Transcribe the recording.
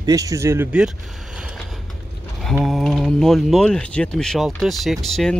551 00 76 80.